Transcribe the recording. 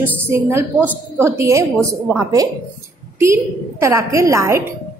Signal post होती है वो वहाँ पे तीन तरह के लाइट।